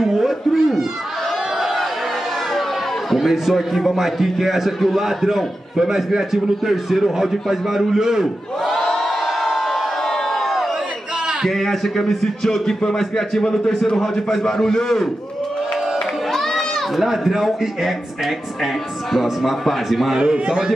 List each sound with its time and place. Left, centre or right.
0.0 s speech: centre
3.3 s a man's voice: centre
8.6 s crowd: centre
11.4 s a man's voice: centre
14.4 s a man's voice: centre
16.3 s a sound: centre
17.0 s a man's voice: centre
19.9 s speech: centre
20.2 s a man's voice: right